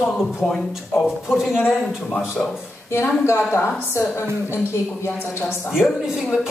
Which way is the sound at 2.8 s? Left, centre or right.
Left.